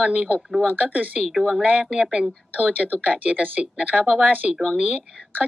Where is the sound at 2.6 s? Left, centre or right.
Right.